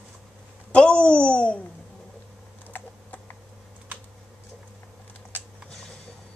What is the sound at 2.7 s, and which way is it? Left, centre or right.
Computer keyboard, left.